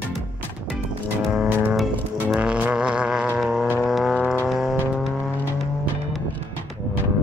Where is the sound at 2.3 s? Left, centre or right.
Centre.